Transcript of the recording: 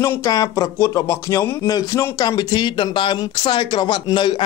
ក្នុងការប្រកួតរបស់ខ្ញុំនៅក្នុងកម្មវិធីដណ្ដើមខ្សែក្រវ៉ាត់នៅ។